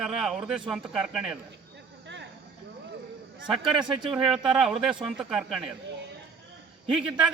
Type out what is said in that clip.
ಅವ್ರದೇ ಸ್ವಂತ ಕಾರ್ಖಾನೆ ಅದ. ಸಕ್ಕರೆ ಸಚಿವರು ಹೇಳ್ತಾರ, ಅವ್ರದೇ ಸ್ವಂತ ಕಾರ್ಖಾನೆ ಅದ. ಹೀಗಿದ್ದಾಗ.